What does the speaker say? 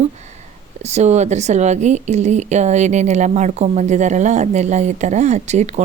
So ಅದ್ರ ಸಲುವಾಗಿ ಇಲ್ಲಿ ಏನೇನೆಲ್ಲ ಮಾಡ್ಕೊಂಬಂದಿದಾರಲ್ಲ, ಅದನ್ನೆಲ್ಲ ಈ ಥರ ಹಚ್ಚಿ ಇಟ್ಕೊಂಡು.